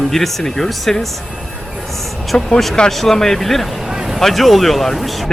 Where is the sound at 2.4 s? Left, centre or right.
Centre.